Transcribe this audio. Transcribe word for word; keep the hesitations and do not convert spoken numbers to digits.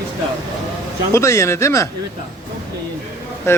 Bu da yeni değil mi? Evet abi. Komple yeni.